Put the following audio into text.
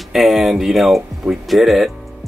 And, you know, we did it.